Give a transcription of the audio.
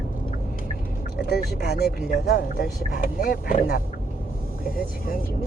8시 반에 빌려서 8시 반에 반납. 그래서 지금.